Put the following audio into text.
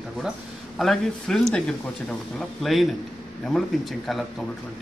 కూడా. అలాగే ఫ్రిల్ దగ్గరకు వచ్చేటప్పటికల్లా ప్లెయిన్ అండి, నెమలి పింఛం కలర్తో ఉన్నటువంటి.